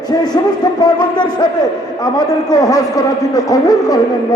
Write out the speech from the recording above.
সেই সমস্ত পাগলদের সাথে আমাদেরকেও হজ করার জন্য কবুল করে নেন।